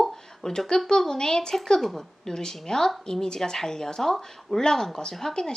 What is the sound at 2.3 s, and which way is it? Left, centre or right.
A woman's voice, centre.